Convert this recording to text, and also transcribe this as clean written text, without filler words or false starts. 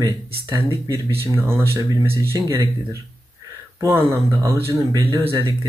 Ve istendik bir biçimde anlaşılabilmesi için gereklidir. Bu anlamda alıcının belli özellikleri.